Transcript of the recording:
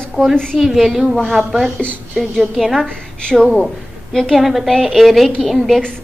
कौन सी वैल्यू वहाँ पर जो कि है ना शो हो, जो कि हमें पता है एरे की इंडेक्स।